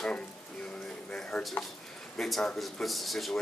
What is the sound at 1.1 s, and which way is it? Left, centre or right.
Speech, centre.